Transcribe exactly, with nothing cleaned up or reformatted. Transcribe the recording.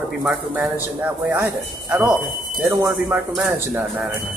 To be micromanaged in that way either, at all. They don't want to be micromanaged in that manner.